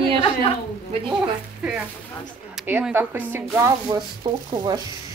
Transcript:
Конечно. Водичка. Это Хасегава стоковая.